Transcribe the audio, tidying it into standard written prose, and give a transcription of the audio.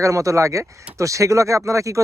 টাকার মতো লাগে। তো সেগুলোকে আপনারা কি